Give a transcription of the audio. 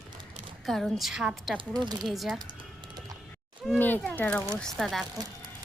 কারণ ছাদটা পুরো ভেজা। মেঘটার অবস্থা দেখো।